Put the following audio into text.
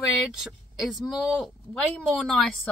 Ridge is way more nicer.